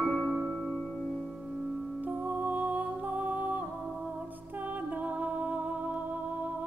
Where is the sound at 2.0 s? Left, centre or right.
Right.